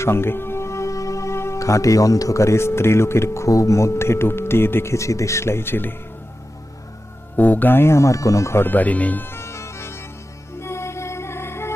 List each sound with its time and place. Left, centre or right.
0.0 s speech: left
7.3 s speech: left
8.6 s music: left